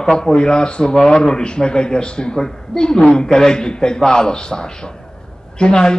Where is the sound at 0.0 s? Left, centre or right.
Centre.